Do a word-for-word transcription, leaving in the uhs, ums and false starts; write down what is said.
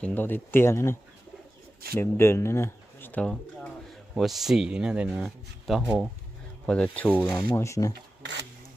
Chúng tôi đi tiền nữa nè, đêm đền nữa nè, tao 我洗的呢，对呢，到后或者出了么是呢。